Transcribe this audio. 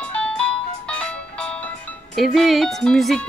Evet, müzik.